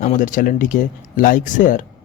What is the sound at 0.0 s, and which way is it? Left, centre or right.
Speech, left.